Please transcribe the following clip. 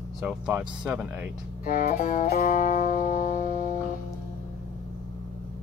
So 5, 7, 8.